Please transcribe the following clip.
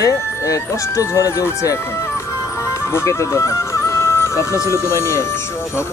কষ্ট ঝরে জ্বলছে এখন বুকেতে দহন, স্বপ্ন ছিল তোমায় নিয়ে।